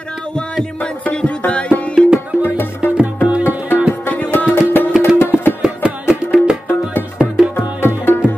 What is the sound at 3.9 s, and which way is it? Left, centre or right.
Music, left.